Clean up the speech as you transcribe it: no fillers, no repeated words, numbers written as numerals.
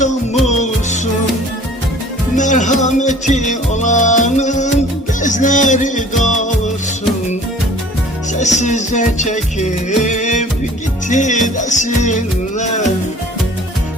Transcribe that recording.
Bulsun. Merhameti olanın gözleri dolsun. Sessizce çekip gitti desinler.